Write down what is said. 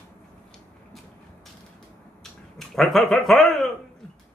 콸콸콸콸!